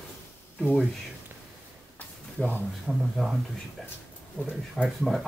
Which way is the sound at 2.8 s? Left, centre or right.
Centre.